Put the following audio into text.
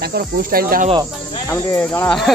ତାଙ୍କର କେଉଁ ଷ୍ଟାଇଲଟା ହେବ ଆମେ ଟିକେ ଜଣା।